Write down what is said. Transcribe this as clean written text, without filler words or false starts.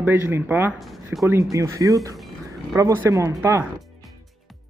Acabei de limpar, ficou limpinho o filtro. Para você montar,